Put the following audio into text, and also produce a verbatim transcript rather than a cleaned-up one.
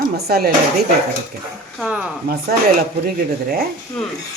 ಮಸಾಲೆ ಎಲ್ಲ ಹಿಡಿಬೇಕು ಅದಕ್ಕೆ. ಹಾ. ಮಸಾಲೆ ಎಲ್ಲ ಪುರಿಗಿಡಿದ್ರೆ. ಹ್ಮ್.